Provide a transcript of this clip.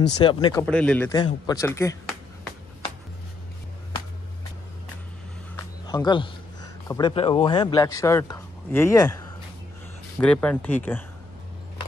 उनसे अपने कपड़े ले लेते हैं ऊपर चल के। अंकल कपड़े वो हैं, ब्लैक शर्ट यही है, ग्रे पैंट ठीक है।